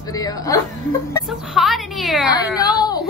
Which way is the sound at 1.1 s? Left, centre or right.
Centre.